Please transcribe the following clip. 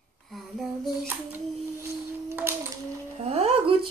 한없는 시간이. Ah, good.